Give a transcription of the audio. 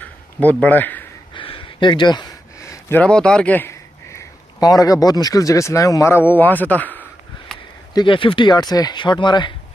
बहुत बड़ा है। एक जराबा उतार के पाँव रखा, बहुत मुश्किल जगह से लाया हूँ। मारा वो वहाँ से था, ठीक है, 50 यार्ड से शॉट मारा है।